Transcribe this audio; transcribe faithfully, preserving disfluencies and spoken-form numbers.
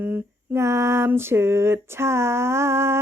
งามเฉิดฉาย